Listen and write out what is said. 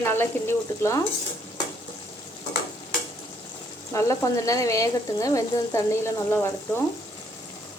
நல்லா கிண்டி விட்டுக்கலாம். நல்லா கொஞ்ச நேரம் வேகட்டுங்க. வெந்து தண்ணியில் நல்லா வரட்டும்.